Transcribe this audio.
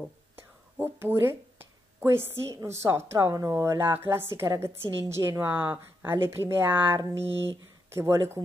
Oppure questi, non so, trovano la classica ragazzina ingenua alle prime armi che vuole